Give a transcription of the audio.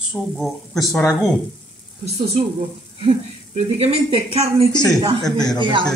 Sugo, questo ragù. Questo sugo. Praticamente è carne trita. Sì, è vero, perché